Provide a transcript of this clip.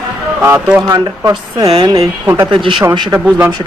তো 100% এই ফোনটাতে যে সমস্যাটা বুঝলাম সেটা।